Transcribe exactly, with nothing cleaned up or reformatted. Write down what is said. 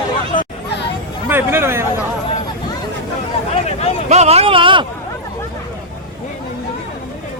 பின்னாடி வாங்கம்மா.